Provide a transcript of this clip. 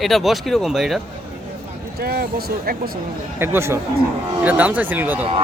এটা বয়স কীরকম ভাই এটার? এটা বছর, এক বছর হবে। এক বছর। এটার দাম চাইছিলেন কত?